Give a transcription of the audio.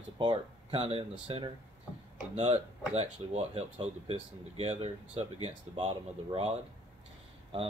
Apart kind of in the center. The nut is actually what helps hold the piston together. It's up against the bottom of the rod.